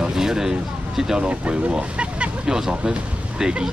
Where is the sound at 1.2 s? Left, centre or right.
Right.